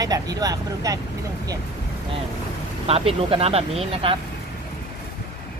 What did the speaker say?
แบบนี้ด้วยเข้าไปดูใกล้นิดนึงพี่เกศ ฝาปิดรูกันน้ำแบบนี้นะครับ